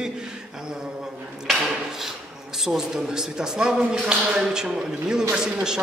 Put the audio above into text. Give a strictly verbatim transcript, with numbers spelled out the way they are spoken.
Создан Святославом Николаевичем, Людмилой Васильевной.